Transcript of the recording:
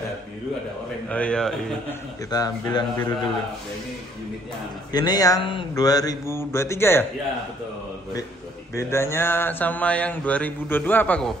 Ada biru, ada oranye. Oh iya. Kita ambil yang biru dulu. Ya, ini unitnya, Mas. Ini yang 2023 ya? Iya, betul. 2023. Bedanya sama yang 2022 apa kok?